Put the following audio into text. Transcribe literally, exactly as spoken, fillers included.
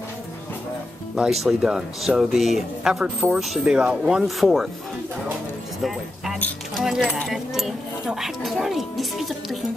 Nicely done. So the effort force should be about one-fourth the weight. Add one hundred fifty. No, add twenty. This is a freaking